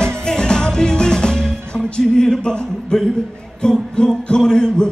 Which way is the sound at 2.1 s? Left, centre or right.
Centre.